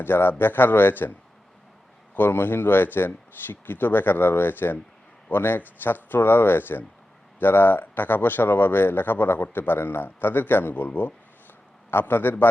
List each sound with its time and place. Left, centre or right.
0.0 s speech: left
2.1 s speech: left